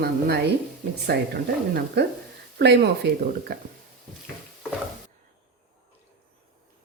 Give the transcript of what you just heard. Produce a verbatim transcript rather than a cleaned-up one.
നന്നായി മിക്സ് ആയിട്ടുണ്ട്. ഇനി നമുക്ക് ഫ്ലെയിം ഓഫ് ചെയ്ത് കൊടുക്കാം.